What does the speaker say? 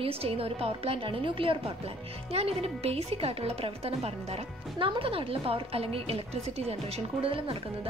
Use ചെയ്യുന്ന ഒരു power plant ആണ് nuclear power plant. ഞാൻ ഇതിന്റെ ബേസിക് ആയിട്ടുള്ള പ്രവർത്തനം പറഞ്ഞു തരാം. നമ്മുടെ നാട്ടിലെ പവർ അല്ലെങ്കിൽ ഇലക്ട്രിസിറ്റി ജനറേഷൻ കൂടുതലും നടക്കുന്നത്